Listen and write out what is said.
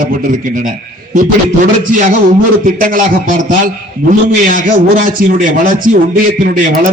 கட்டப்பட்டிருக்கின்றன. இப்படி தொடர்ச்சியாக ஒவ்வொரு திட்டங்களாக பார்த்தால் முழுமையாக ஊராட்சியினுடைய வளர்ச்சி, ஒன்றியத்தினுடைய வளர்ச்சி.